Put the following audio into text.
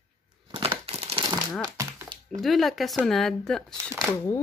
Voilà. De la cassonade, sucre roux.